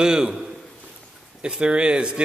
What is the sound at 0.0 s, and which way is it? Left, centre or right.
Speech, centre.